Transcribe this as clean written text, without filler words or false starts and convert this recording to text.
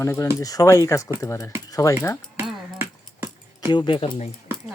মনে করেন যে সবাই এই কাজ করতে পারে, সবাই না, কেউ বেকার নেই।